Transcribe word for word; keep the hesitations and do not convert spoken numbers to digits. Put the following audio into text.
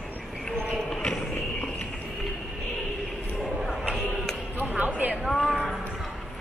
走好点哦。